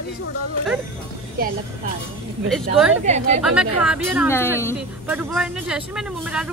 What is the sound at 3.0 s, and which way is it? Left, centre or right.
Speech, centre.